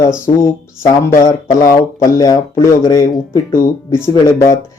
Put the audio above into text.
Soup, sambar, pulao, ಪಲ್ಯ, ಪುಳಿಯೋಗರೆ, ಉಪ್ಪಿಟ್ಟು, ಬಿಸಿಬೇಳೆಬಾತ್.